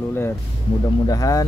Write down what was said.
Mudah-mudahan.